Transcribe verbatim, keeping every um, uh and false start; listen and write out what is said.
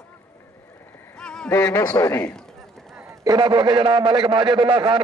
جی مس ہوئی جی۔ ایہناں توں اگے جناب ملک ماجد اللہ خان۔